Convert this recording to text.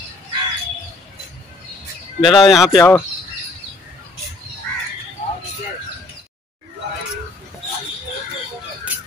इधर आओ, यहाँ पे आओ।